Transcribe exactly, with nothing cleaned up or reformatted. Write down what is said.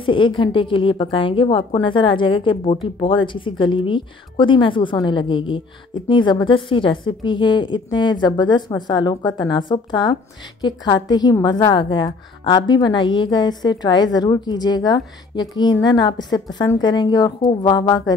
इसे एक घंटे के लिए पकाएंगे, वो आपको नज़र आ जाएगा कि बोटी बहुत अच्छी सी गली हुई खुद ही महसूस होने लगेगी। इतनी ज़बरदस्त सी रेसिपी है, इतने ज़बरदस्त मसालों का तनासुब था कि खाते ही मज़ा आ गया। आप भी बनाइएगा, इसे ट्राई ज़रूर कीजिएगा, यकीनन आप इसे पसंद करेंगे और ख़ूब वाह वाह करेंगे।